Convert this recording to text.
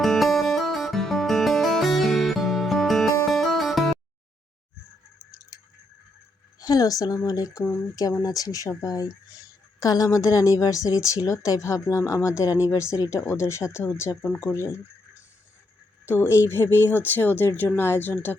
Hello, আসসালামু আলাইকুম। কেমন আছেন সবাই? কাল আমাদের অ্যানিভার্সারি ছিল, তাই ভাবলাম আমাদের অ্যানিভার্সারিটা ওদের সাথে উদযাপন করি। তো এই ভেবেই হচ্ছে ওদের জন্য আয়োজনটা।